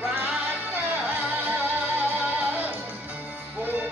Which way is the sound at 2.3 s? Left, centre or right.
Right.